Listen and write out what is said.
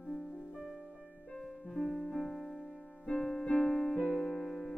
(no speech)